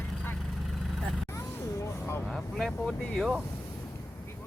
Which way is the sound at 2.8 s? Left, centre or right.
Centre.